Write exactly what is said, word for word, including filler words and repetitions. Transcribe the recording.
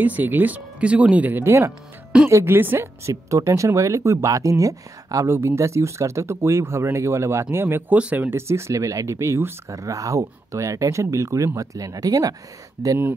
ये ग्लिच किसी को नहीं देखते, ठीक है ना। एक ग्लिच है सिर्फ, तो टेंशन वगैरह कोई बात ही नहीं है, आप लोग बिंदास यूज़ करते हो तो कोई घबराने की वाला बात नहीं है। मैं खुद seventy six level I D पे यूज़ कर रहा हूँ, तो यार टेंशन बिल्कुल भी मत लेना, ठीक है ना। Then.